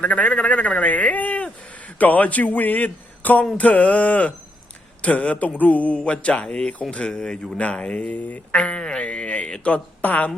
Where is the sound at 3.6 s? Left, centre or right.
Left.